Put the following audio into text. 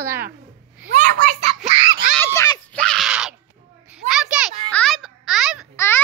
Where was the body? I just said. Okay,